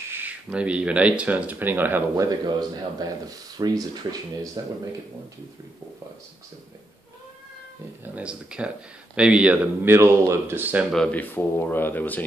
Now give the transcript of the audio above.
maybe even 8 turns, depending on how the weather goes and how bad the freeze attrition is. That would make it 1, 2, 3, 4, 5, 6, 7, 8. Yeah, and there's the cat. Maybe the middle of December before there was any.